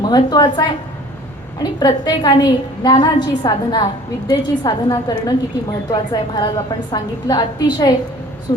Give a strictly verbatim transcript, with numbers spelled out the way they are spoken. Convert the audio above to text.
महत्त्वाचं आहे आणि प्रत्येकाने ज्ञानाची साधना, विद्येची साधना करणं किती महत्त्वाचं आहे. महाराज, आपण सांगितलं अतिशय.